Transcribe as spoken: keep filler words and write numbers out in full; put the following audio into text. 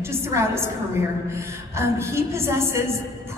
Just throughout his career. Um, he possesses